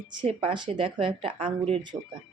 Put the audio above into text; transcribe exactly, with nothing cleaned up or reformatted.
পাশে দেখো একটা আঙুরের ঝোঁকা।